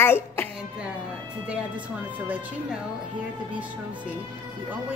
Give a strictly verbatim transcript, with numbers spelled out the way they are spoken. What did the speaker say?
And uh, today I just wanted to let you know, here at the Bistro Z, we always